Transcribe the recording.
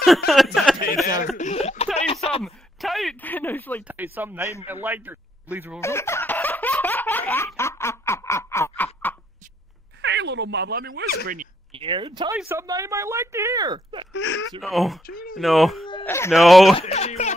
Tell you something. Tell you something. Name I like your. Hey, little mom, let me whisper in your ear. Tell you something I might like to hear. No, no, no.